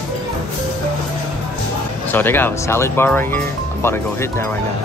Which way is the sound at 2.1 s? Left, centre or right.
Centre.